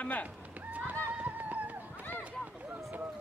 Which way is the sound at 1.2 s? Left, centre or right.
Right.